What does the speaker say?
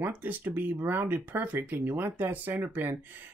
Want this to be rounded perfect, and you want that center pin